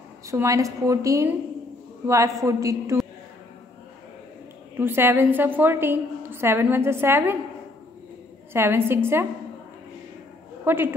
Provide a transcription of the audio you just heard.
So minus 14 y 42, 2 7 are 14, 7 1 are 7, 7 6 are 42.